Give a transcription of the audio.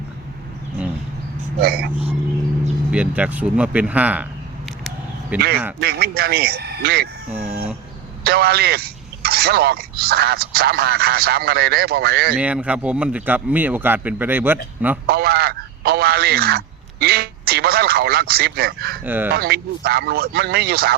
เออ เปลี่ยนจาก0มาเป็น5เป็น เลข 5 เลขมีแค่นี้เลข อ๋อ แต่ว่าเลขมันออกหา35 53ก็ได้เด้พอไหวเอ้ย แมนครับผมมันจะกลับมีโอกาสเป็นไปได้เบิดเนาะ เพราะว่าเลขที่พระท่านเขาหลักสิบเนี่ย เออ มันมีอยู่สามหน่วยมันมีอยู่สาม